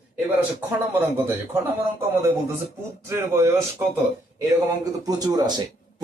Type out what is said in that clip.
এবার আসে খ নম্বর অঙ্ক। খ নম্বর অঙ্ক আমাদের বলতেছে পুত্রের বয়স কত। এরকম অঙ্ক কিন্তু প্রচুর আসে।